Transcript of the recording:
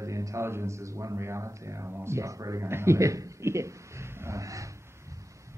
The intelligence is one reality almost operating on another. Yes.